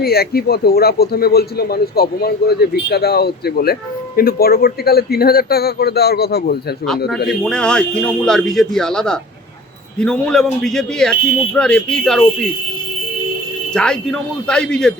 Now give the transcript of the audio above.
একই পথে ওরা প্রথমে বলছিল মানুষকে অপমান করে যে ভিক্ষা দেওয়া হচ্ছে বলে, কিন্তু পরবর্তীকালে 3000 টাকা করে দেওয়ার কথা বলছেন শুভেন্দু অধিকারী। আপনার কি মনে হয় তৃণমূল আর বিজেপি আলাদা? তৃণমূল এবং বিজেপি একই মুদ্রার এপিঠ আর ওপিঠ। যাই তৃণমূল তাই বিজেপি।